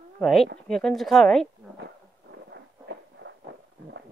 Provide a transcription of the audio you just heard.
Right? We are going to the car, right?